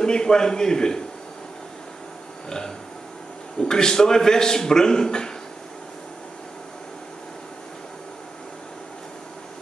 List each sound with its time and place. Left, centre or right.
0.0 s a man's voice: centre
3.5 s a man's voice: centre